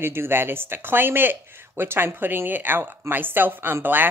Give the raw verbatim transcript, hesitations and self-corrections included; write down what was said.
To do that is to claim it, which I'm putting it out myself on blast.